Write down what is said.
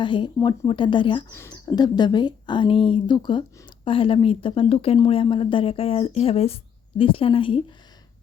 आहे. मोठमोठ्या दऱ्या, धबधबे आणि धुकं पाहायला मिळतं, पण धुक्यांमुळे आम्हाला दऱ्या काय ह्यावेळेस दिसल्या नाही.